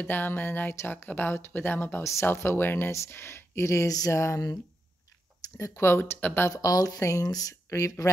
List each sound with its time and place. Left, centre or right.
0.0 s speech: left
5.6 s speech: left
6.5 s speech: left
7.0 s speech: left